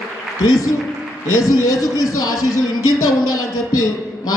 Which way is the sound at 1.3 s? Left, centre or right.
Left.